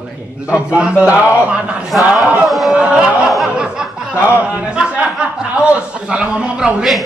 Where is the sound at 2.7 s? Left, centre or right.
Centre.